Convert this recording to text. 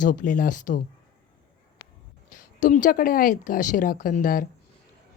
झोपलेला असतो. तुमच्याकडे आहेत का असे राखणदार?